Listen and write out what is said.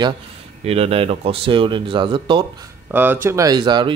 Nhá. Thì lần này nó có sale nên giá rất tốt. Chiếc này giá.